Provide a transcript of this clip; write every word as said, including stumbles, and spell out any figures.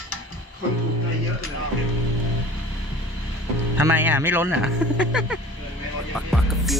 คนถูกใจเยอะเลย ทำไมอ่ะ ไม่ล้นเหรอ I, I can feel.